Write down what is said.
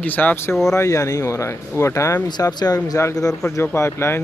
हिसाब से हो रहा है या नहीं हो रहा है। वो टाइम हिसाब से, मिसाल के तौर पर जो पाइपलाइन।